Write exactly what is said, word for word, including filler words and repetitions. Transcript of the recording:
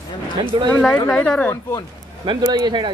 Ma'am थोड़ा light light आ रहा है। Phone phone ma'am थोड़ा ये साइड।